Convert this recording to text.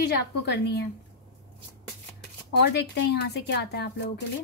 चीज आपको करनी है। और देखते हैं यहाँ से क्या आता है आप लोगों के लिए।